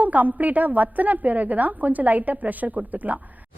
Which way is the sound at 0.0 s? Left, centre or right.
Right.